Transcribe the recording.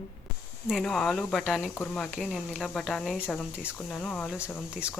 నేను ఆలు బఠానీ కుర్మాకి నేను ఇలా బఠానీ సగం తీసుకున్నాను, ఆలు సగం తీసుకున్నాను.